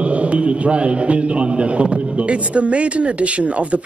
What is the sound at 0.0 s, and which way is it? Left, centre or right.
A man's voice, right.